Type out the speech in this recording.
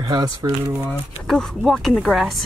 House for a little while. Go walk in the grass.